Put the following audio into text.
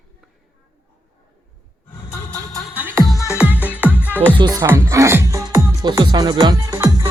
প্রচুর সাউন্ড, প্রচুর sound everyone.